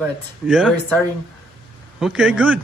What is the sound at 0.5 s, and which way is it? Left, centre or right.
Speech, centre.